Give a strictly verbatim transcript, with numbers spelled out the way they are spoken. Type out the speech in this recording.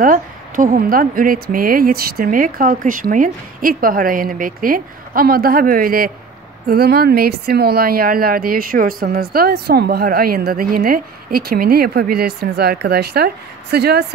Tohumdan üretmeye, yetiştirmeye kalkışmayın. İlkbahar ayını bekleyin. Ama daha böyle ılıman mevsimi olan yerlerde yaşıyorsanız da sonbahar ayında da yine ekimini yapabilirsiniz arkadaşlar. Sıcağı